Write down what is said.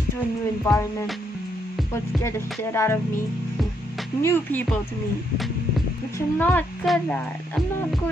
To a new environment would scare the shit out of me. New people to meet, which I'm not good at. I'm not good.